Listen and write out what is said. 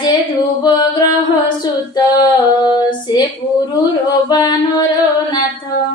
ଯେ ଧ୍ରୁବ ଗ୍ରହ ସୁତ, ସେ ପୁରୁର ବାନର ନାଥ।